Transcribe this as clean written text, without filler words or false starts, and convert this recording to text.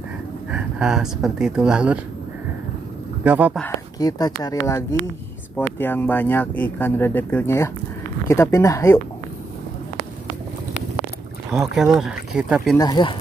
Nah, seperti itulah lur. Gak apa-apa, kita cari lagi spot yang banyak ikan red devilnya ya. Kita pindah, ayo. Oke lur, kita pindah ya.